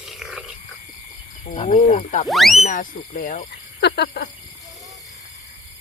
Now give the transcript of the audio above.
โอ้ตับน้องคุณาสุกแล้ว